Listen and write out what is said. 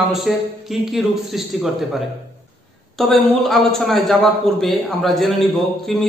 মানুষের কি কি রোগ সৃষ্টি করতে পারে। তবে মূল আলোচনায় যাবার পূর্বে আমরা জেনে নিব কৃমি।